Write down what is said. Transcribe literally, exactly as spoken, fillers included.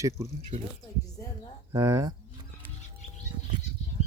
Çek buradan şöyle. Çok da güzel lan. He.